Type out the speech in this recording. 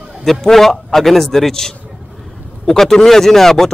The poor against the rich. Ukatumia jina ya bottom.